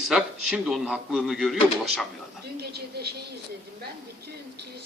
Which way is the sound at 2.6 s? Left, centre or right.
Right.